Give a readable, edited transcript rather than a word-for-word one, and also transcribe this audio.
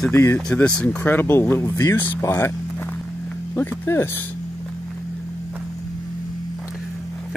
To this incredible little view spot. Look at this.